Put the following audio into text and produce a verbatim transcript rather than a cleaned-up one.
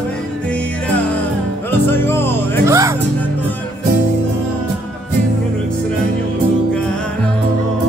Mentira, no los oigo, de contarle a todo el mundo que no extraño tu calor.